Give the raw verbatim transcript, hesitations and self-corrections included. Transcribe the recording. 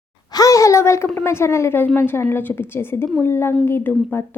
Hi hello welcome to my channel. ఈరోజు మన ఛానల్లో చూపించేసేది ముల్లంగి దుంపతో.